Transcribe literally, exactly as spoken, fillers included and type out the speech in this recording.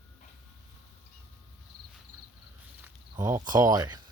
หอคอย